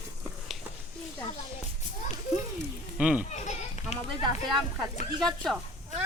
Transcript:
আমাদের গাছের আম খাচ্ছি। কি খাচ্ছ?